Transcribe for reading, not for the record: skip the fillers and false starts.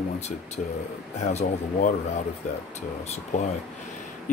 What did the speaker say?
Once it has all the water out of that supply.